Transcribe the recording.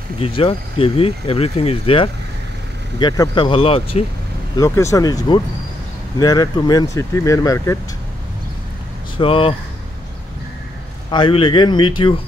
Geyser, TV, everything is there. ଗେଟଅପ୍ଟା ଭଲ ଅଛି। Location is good, near to main city, main market. So I will again meet you.